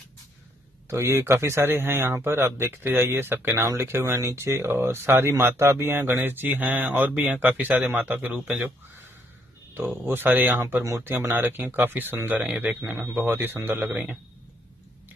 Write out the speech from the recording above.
तो ये काफी सारे हैं यहाँ पर, आप देखते जाइए, सबके नाम लिखे हुए हैं नीचे। और सारी माता भी हैं, गणेश जी हैं और भी हैं, काफी सारे माता के रूप हैं जो, तो वो सारे यहाँ पर मूर्तियां बना रखी हैं। काफी सुंदर हैं ये देखने में, बहुत ही सुंदर लग रही हैं।